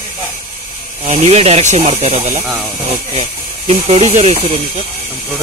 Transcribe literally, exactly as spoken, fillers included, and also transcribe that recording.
ನೀವೇ ಡೈರೆಕ್ಷನ್ ಮಾಡ್ತಾ ಇರೋದಲ್ಲ? ಓಕೆ. ನಿಮ್ಮ ಪ್ರೊಡ್ಯೂಸರ್ ಹೆಸರೇನು ಸರ್? ನಮ್ಮ.